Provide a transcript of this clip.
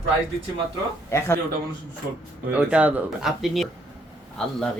Price দিচ্ছি মাত্র 1000। ওটা মনে হয় ওটা আপনি নিয়ে আল্লাহ।